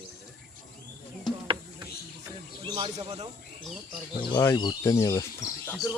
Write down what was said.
সবাই ভুট্টা নিয়ে ব্যস্ত।